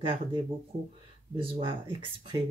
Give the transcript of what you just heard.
Garder beaucoup besoin exprimer.